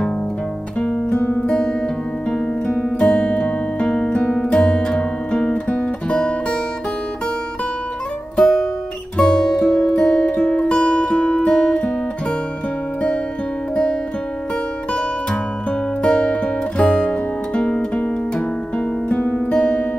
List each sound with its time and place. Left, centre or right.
1.1 s music: left
1.5 s music: centre
2.8 s music: centre
8.4 s music: centre
16.0 s music: centre
19.0 s music: centre